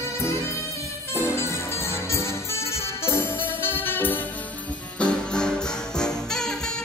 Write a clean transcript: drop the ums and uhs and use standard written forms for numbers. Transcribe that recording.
(no speech)